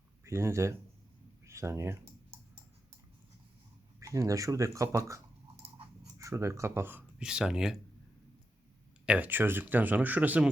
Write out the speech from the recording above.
Pilini de bir saniye. Pilini de şurada kapak. Şurada kapak, bir saniye. Evet, çözdükten sonra şurası.